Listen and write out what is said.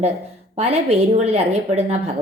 പല പേരുകളിൽ അറിയപ്പെടുന്ന.